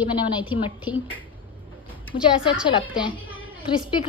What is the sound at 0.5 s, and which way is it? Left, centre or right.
Speech, centre.